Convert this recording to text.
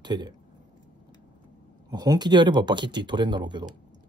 手で。本気でやればバキッて取れんだろうけど。